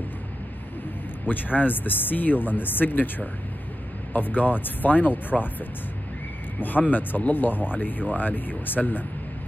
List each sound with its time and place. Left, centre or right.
1.2 s speech: left
6.6 s speech: left